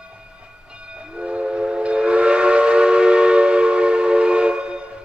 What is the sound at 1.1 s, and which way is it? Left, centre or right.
Train, right.